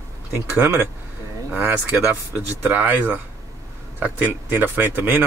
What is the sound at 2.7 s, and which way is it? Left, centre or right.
Speech, right.